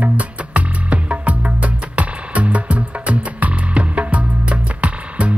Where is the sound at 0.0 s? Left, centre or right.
Right.